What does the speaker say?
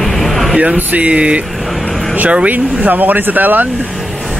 Yan si Sherwin, kasama ko rin sa Thailand.